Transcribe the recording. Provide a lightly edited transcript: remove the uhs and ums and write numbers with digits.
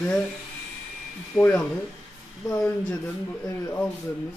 Ve boyalı. Daha önceden bu evi aldığımız.